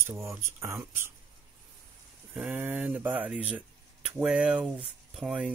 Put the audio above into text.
Towards amps, and the battery's at 12.